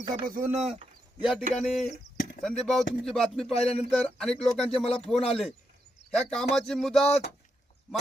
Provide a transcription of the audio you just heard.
दिवसापासून या ठिकाणी संदीप भाऊ, तुमची बातमी पाहिल्यानंतर अनेक लोकांचे मला फोन आले. ह्या कामाची मुदत.